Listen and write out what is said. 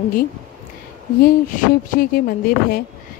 ये शिव जी के मंदिर है।